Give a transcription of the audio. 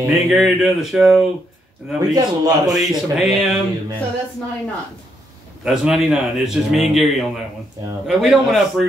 Me and Gary are doing the show. And then We got a lot of shit I'm gonna eat some that we have to ham. do, man. So that's 99. That's 99. It's just me and Gary on that one. Yeah. We don't want to uproot.